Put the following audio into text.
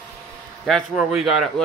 That's where we got it.